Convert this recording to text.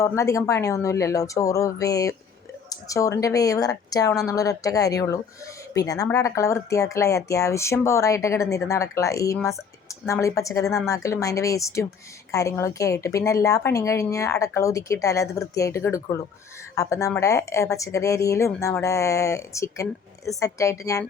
ചോറിനധികം പണിയൊന്നുമില്ലല്ലോ. ചോറിന്റെ wave correct ആവണം എന്നുള്ളൊരൊറ്റ കാര്യമുള്ളൂ. പിന്നെ നമ്മുടെ അടുക്കള വൃത്തിയാക്കലായി. അത്യാവശ്യം ബോറായിട്ട് കിടന്നിരുന്ന അടുക്കള ഈ നമ്മൾ ഈ പച്ചക്കറി നന്നാക്കലും അതിന്റെ വേസ്റ്റും കാര്യങ്ങളൊക്കെ ആയിട്ട്. പിന്നെ എല്ലാ പണിയും കഴിഞ്ഞ് അടുക്കള ഒതുക്കിയിട്ടാലേ അത് വൃത്തിയായിട്ട് കിടക്കുള്ളൂ. അപ്പം നമ്മുടെ പച്ചക്കറി അരിയലും നമ്മുടെ ചിക്കൻ സെറ്റായിട്ട് ഞാൻ.